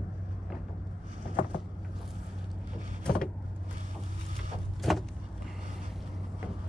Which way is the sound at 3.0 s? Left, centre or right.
Centre.